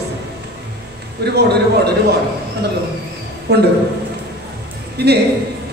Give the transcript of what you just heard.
ഒരുപാട് ഒരുപാട് ഒരുപാട് ഉണ്ടല്ലോ, ഉണ്ട്. ഇനി.